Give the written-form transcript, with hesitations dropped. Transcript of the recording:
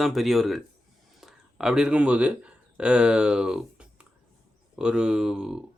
தான் பெரியவர்கள். அப்படி இருக்கும்போது ஒரு.